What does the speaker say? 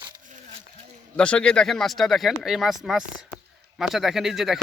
দর্শক, এই দেখেন মাছটা দেখেন, এই মাছটা দেখেন, এই যে দেখেন।